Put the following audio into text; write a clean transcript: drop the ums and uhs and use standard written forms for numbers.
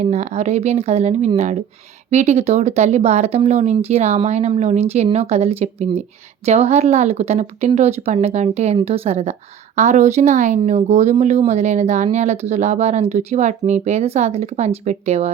Arabian కథలను విన్నాడు. వీటికి తోడు తల్లి భారతంలో నుంచి, రామాయణంలో నుంచి ఎన్నో కథలు చెప్పింది. జవహర్లాల్కు తన పుట్టినరోజు పండుగ అంటే ఎంతో సరదా. ఆ రోజున ఆయన్ను గోధుమలు మొదలైన ధాన్యాలతో తులాభారం తూచి వాటిని పేద సాధులకు పంచిపెట్టేవారు.